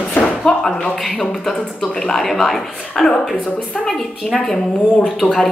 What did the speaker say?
Sacco. Allora ok, ho buttato tutto per l'aria, vai. Allora ho preso questa magliettina che è molto carina.